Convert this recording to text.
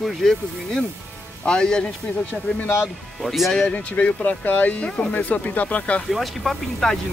Com o G, com os meninos. Aí a gente pensou que tinha terminado. E aí a gente veio pra cá e começou a pintar pra cá. Eu acho que pra pintar de